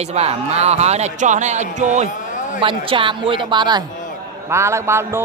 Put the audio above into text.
ស្បាមកហើយណាចោះនេះអាយយបាញ់ចាបមួយទៅបាត់ហើយបាទឥឡូវបាល់ដូ។